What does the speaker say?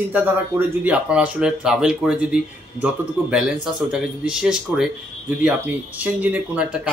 চিন্তাধারা করে যদি আপনারা আসলে ট্রাভেল করে যদি যতটুকু ব্যালেন্স আছে ওটাকে যদি শেষ করে যদি আপনি শেনজেনে কোনো একটা